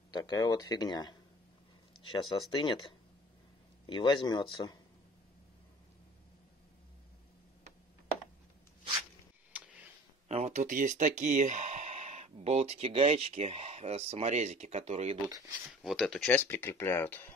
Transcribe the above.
Такая вот фигня. Сейчас остынет и возьмется. А вот тут есть такие болтики-гаечки, саморезики, которые идут, вот эту часть прикрепляют.